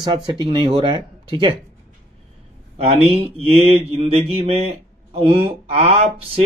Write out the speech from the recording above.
साथ सेटिंग नहीं हो रहा है, ठीक है। यानी ये जिंदगी में आपसे।